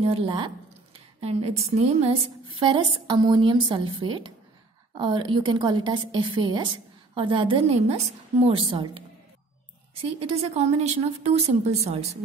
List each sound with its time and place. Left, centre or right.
0.0 s a woman's voice: centre
10.3 s a woman's voice: right